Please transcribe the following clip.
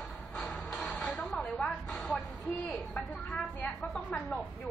คือต้องบอกเลยว่าคนที่บันทึกภาพนี้ก็ต้องมาหลบอยู่